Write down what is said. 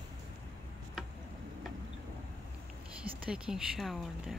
She's taking shower there.